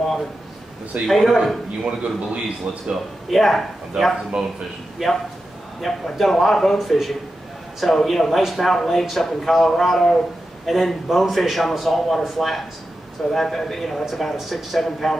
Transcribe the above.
Water. So you want to go to Belize? Let's go. Yeah. I'm down for some bone fishing. Yep. I've done a lot of bone fishing. So, you know, nice mountain lakes up in Colorado, and then bonefish on the saltwater flats. So that you know, that's about a 6-7 pound.